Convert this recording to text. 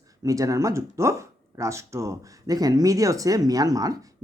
মিজানারমা যুক্তরাষ্ট্র। দেখেন মি দিয়ে হচ্ছে মিয়ানমার।